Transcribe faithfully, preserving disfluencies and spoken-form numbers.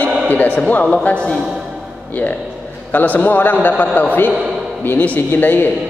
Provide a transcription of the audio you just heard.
Tidak semua Allah kasih. Ya. Kalau semua orang dapat taufik, bini sigi ndai.